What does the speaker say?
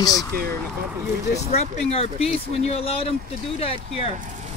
You're disrupting our peace when you allow them to do that here.